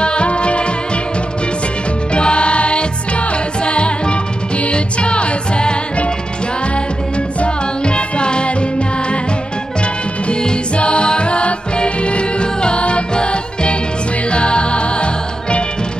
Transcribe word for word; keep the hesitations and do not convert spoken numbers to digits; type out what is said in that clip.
Bright stars and guitars and drive-ins on Friday night. These are a few of the things we love.